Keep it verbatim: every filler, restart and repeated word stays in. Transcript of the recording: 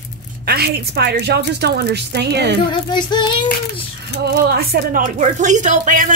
I hate spiders. Y'all just don't understand. You don't have nice things. Oh, I said a naughty word. Please don't ban.